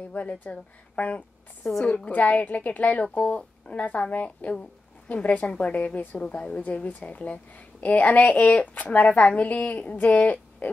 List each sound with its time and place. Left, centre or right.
0.1 s a woman's voice: left